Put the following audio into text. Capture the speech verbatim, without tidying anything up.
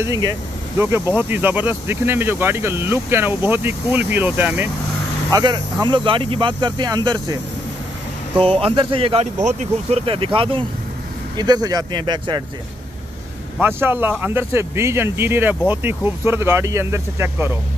है जो कि बहुत ही ज़बरदस्त दिखने में जो गाड़ी का लुक है ना, वो बहुत ही कूल फील होता है हमें। अगर हम लोग गाड़ी की बात करते हैं अंदर से, तो अंदर से ये गाड़ी बहुत ही खूबसूरत है। दिखा दूँ, इधर से जाते हैं बैक साइड से। माशाअल्लाह अंदर से बीज इंटीरियर है, बहुत ही खूबसूरत गाड़ी है। अंदर से चेक करो।